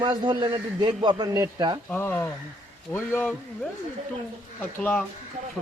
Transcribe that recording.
মাছ ধরলেন একটু দেখবো আপনার নেটটা। ওই একটু পাতলা।